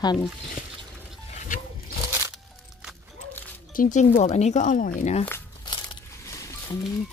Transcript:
ทัน จริงๆบวบอันนี้ก็อร่อยนะ อันนี้